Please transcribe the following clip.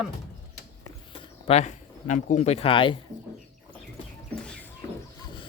ไปนำกุ้งไปขาย